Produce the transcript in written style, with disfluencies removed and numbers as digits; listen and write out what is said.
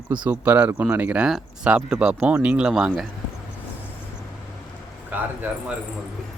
சூப்பராக இருக்கும்னு நினைக்கிறேன். சாப்பிட்டு பார்ப்போம், நீங்களும் வாங்க. காரம் சாரமாக இருக்கும்.